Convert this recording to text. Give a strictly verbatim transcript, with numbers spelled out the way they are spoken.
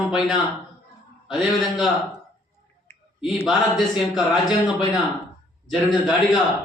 పైన, అదేవిధంగా ఈ భారతదేశం యొక్క రాజ్యాంగం పైన జరిగిన దాడిగా.